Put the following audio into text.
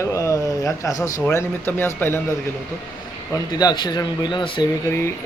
ह्या कासा सोहळ्यानिमित्त मी आज पहिल्यांदाच गेलो होतो, पण तिथे अक्षरशः मी बघितलं ना, सेवेकरी.